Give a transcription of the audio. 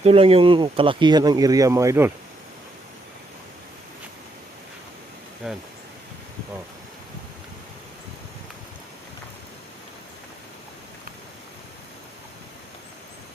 Ito lang yung kalakihan ng area, mga idol. Yan. Oh.